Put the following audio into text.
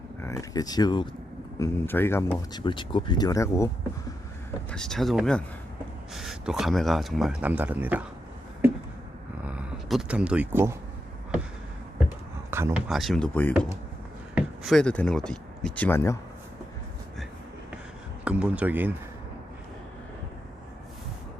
이렇게 저희가 뭐 집을 짓고 빌딩을 하고 다시 찾아오면 또 감회가 정말 남다릅니다. 뿌듯함도 있고 간혹 아쉬움도 보이고 후회도 되는 것도 있지만요. 네, 근본적인.